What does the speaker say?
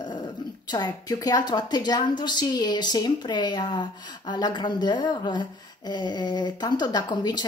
Cioè più che altro atteggiandosi sempre alla grandeur, tanto da convincere.